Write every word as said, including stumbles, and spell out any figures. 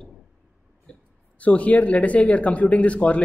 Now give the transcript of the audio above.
So here, let us say we are computing this correlation.